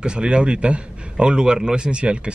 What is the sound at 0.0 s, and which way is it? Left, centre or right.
Speech, right.